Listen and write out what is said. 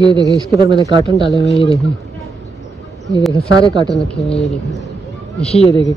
ये देखें, इसके ऊपर मैंने कार्टन डाले हुए हैं, ये देखें, ये देखें सारे कार्टन रखे हुए हैं, ये देखें, ये देखें।